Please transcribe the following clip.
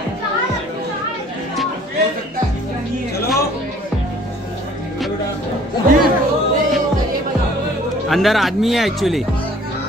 अंदर आदमी है एक्चुअली।